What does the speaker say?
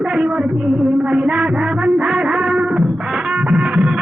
ஒருத்தி மயிலாக வந்தாளா.